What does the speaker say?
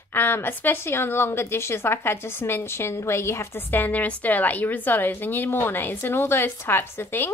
Especially on longer dishes like I just mentioned, where you have to stand there and stir, like your risottos and your mornays and all those types of things.